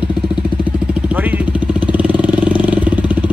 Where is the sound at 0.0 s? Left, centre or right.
Centre.